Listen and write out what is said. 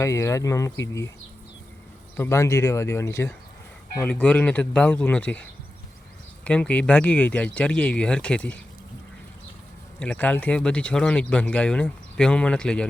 રાજમાં મૂકી દઈએ, પણ બાંધી રહેવા દેવાની છે. ઓલી ગોરીને તો ભાવતું નથી, કેમ કે એ ભાગી ગઈ હતી, આજ ચરી આવી હરખેથી. એટલે કાલથી હવે બધી છોડવાની જ બંધ ગાયોને, ભેહુંમાં નથી લઈ જવાની.